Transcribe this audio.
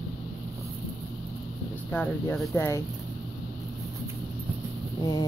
I just got her the other day.